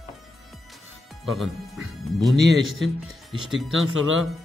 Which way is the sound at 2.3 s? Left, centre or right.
Right.